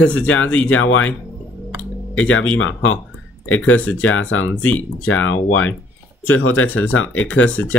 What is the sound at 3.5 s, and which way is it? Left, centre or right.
Speech, left.